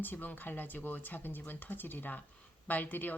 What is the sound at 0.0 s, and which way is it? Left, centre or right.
Speech, left.